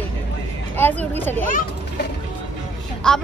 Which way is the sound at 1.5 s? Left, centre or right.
Left.